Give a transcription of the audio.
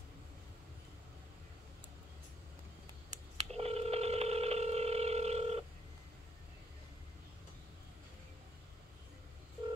(no speech)